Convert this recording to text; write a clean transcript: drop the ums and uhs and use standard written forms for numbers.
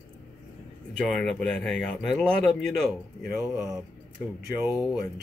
Joining up with that hangout. And a lot of them, you know, who Joe and